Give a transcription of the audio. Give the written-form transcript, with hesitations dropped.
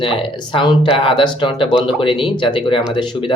সাউন্ডটা, আদার্স সাউন্ডটা বন্ধ করে নিই, যাতে করে আমাদের সুবিধা।